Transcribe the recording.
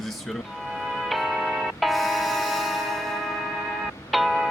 İstiyorum.